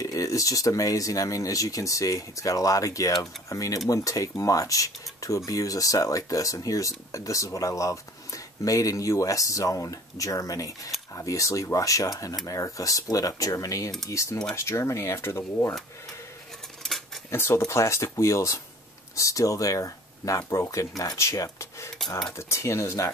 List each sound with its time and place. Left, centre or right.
0.0 s speech: left
16.8 s cutlery: centre
17.3 s speech: left